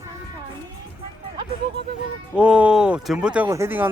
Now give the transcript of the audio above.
오, 전봇대하고 헤딩한.